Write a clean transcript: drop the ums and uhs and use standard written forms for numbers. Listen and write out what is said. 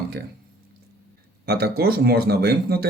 А також можна вимкнути.